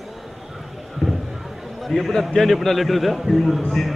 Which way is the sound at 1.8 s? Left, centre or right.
Centre.